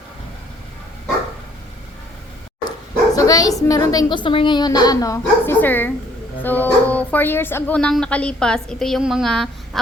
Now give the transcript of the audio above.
So guys, meron tayong customer ngayon na ano, si Sir. So, 4 years ago nang nakalipas, ito yung mga